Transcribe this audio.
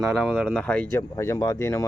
നാലാമത് നടന്ന high jump ആദ്യ ഇനം.